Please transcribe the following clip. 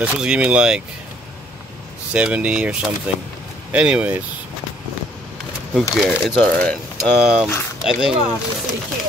They're supposed to give me like 70 or something. Anyways, who cares? It's all right. I think. Obviously care.